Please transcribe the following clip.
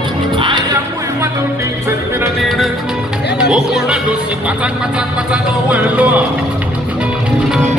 Àyàmú ìwà ló ní tèmi náà ní rẹ̀. Gbogbo rẹ̀ ló sì pátápátá pátá lọ́wọ́ ẹ̀ lọ́wọ́.